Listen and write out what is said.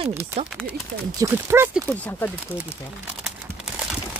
있어? 예, 있어요. 그 플라스틱 꼬지 잠깐 좀 보여주세요.